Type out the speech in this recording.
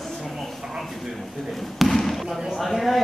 そのままバーンっていうよりも手で。上げない。